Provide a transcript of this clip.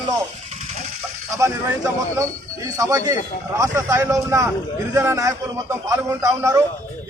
సభ నిర్వహించబోతున్నాం. ఈ సభకి రాష్ట్ర స్థాయిలో ఉన్న గిరిజన నాయకులు మొత్తం పాల్గొంటా ఉన్నారు.